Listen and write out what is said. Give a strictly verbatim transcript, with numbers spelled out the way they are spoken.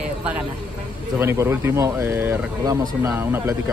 Va a ganar. Stephanie, por último, eh, recordamos una, una plática.